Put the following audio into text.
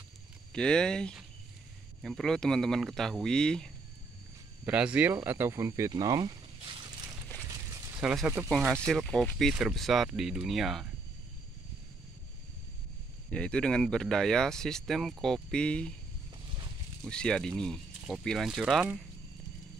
Oke, yang perlu teman-teman ketahui, Brazil ataupun Vietnam salah satu penghasil kopi terbesar di dunia, yaitu dengan berdaya sistem kopi usia dini, kopi lancuran.